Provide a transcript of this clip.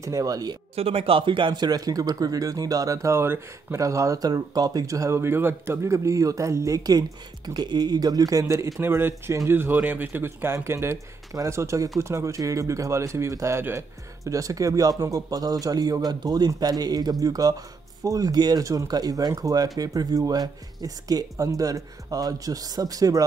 जीतने वाली है। तो मैं काफ़ी टाइम से रेसलिंग के ऊपर कोई वीडियोस नहीं डाल रहा था और मेरा ज़्यादातर टॉपिक जो है वो वीडियो का WWE होता है, लेकिन क्योंकि AEW के अंदर इतने बड़े चेंजेस हो रहे हैं पिछले कुछ टाइम के अंदर कि मैंने सोचा कि कुछ ना कुछ AEW के हवाले से भी बताया जाए। तो जैसे कि अभी आप लोगों को पता तो चल ही होगा, 2 दिन पहले AEW का फुल गियर जो उनका इवेंट हुआ है, pay per view हुआ है, इसके अंदर जो सबसे बड़ा